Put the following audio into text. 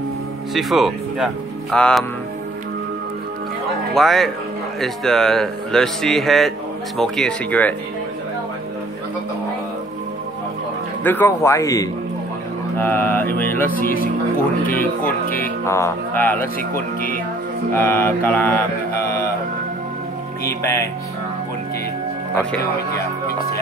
師傅。 Yeah. Why is the Lersi head smoking a cigarette? 你講懷疑？啊，因為你是棍機，棍機。啊，你是棍機，啊，甲人醫病棍機。 OK。物件。